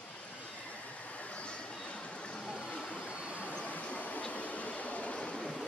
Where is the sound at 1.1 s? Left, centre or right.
Left.